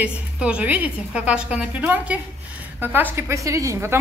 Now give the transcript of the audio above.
Здесь тоже, видите, какашка на пеленке, какашки посередине. Потому